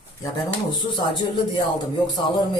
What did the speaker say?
Ya ben onu husus acırlı diye aldım. Yoksa alır mıyım?